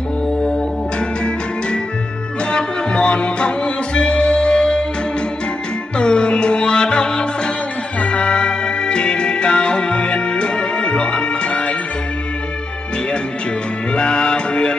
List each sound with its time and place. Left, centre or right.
0.4 s music: left
5.9 s music: left
13.9 s music: left